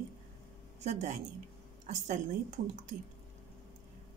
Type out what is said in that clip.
Задание. Остальные пункты.